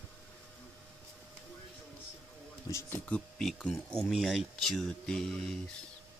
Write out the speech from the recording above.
そしてグッピーくんお見合い中です。